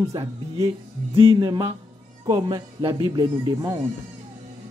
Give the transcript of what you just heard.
Nous habiller dignement comme la Bible nous demande.